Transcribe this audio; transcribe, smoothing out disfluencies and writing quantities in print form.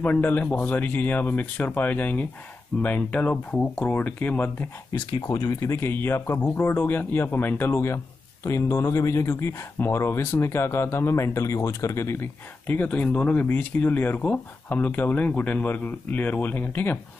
मंडल है, बहुत सारी चीज़ें यहाँ पे मिक्सचर पाए जाएंगे। मेंटल और भूक्रोड के मध्य इसकी खोज हुई थी। देखिए ये आपका भूक्रोड हो गया, ये आपका मेंटल हो गया, तो इन दोनों के बीच में, क्योंकि मोरोविस ने क्या कहा था, हमें मेंटल की खोज करके दी थी, ठीक है, तो इन दोनों के बीच की जो लेयर को हम लोग क्या बोलेंगे, गुटेनबर्ग लेयर बोलेंगे, ठीक है।